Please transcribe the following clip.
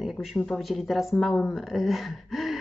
Jakbyśmy powiedzieli teraz małym.